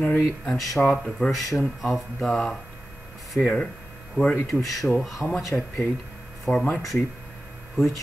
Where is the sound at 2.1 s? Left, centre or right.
Centre.